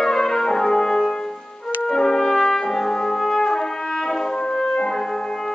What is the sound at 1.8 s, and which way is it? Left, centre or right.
Brass instrument, centre.